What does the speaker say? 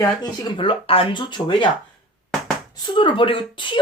대한 인식은 별로 안 좋죠. 왜냐? 수도를 버리고.